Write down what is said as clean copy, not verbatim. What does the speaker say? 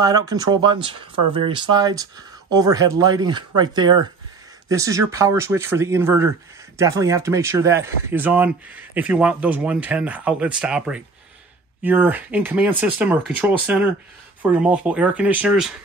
Slide out control buttons for our various slides, overhead lighting right there. This is your power switch for the inverter. Definitely have to make sure that is on if you want those 110 outlets to operate. Your InCommand system or control center for your multiple air conditioners.